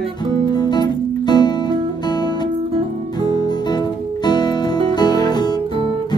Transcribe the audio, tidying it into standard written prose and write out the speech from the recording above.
(no speech)